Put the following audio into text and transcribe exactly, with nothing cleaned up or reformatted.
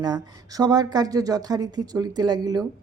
না। সভার কার্য যথারীতি চলিতে লাগিল।